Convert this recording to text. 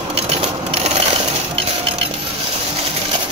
(no speech)